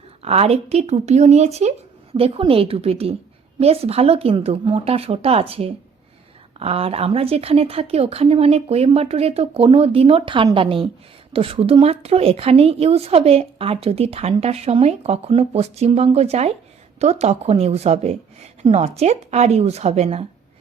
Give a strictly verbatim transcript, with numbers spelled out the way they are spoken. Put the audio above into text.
আর একটি টুপিও নিয়েছি। দেখুন এই টুপিটি বেশ ভালো কিন্তু, মোটা সোটা আছে। আর আমরা যেখানে থাকি ওখানে মানে কোয়েম্বাটুরে তো কোনো দিনও ঠান্ডা নেই, তো শুধুমাত্র এখানেই ইউজ হবে। আর যদি ঠান্ডার সময় কখনো পশ্চিমবঙ্গ যায় তো তখন ইউজ হবে, নচেত আর ইউজ হবে না।